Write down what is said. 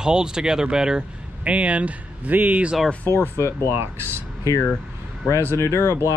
Holds together better, and these are 4-foot blocks here, whereas the Nudura